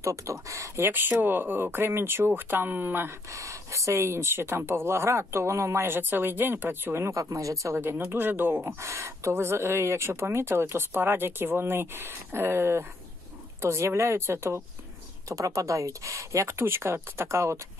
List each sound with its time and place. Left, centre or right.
0.0 s speech: right
0.8 s speech: right
3.3 s speech: right
5.9 s speech: right
7.2 s speech: right
7.7 s speech: right
15.2 s speech: right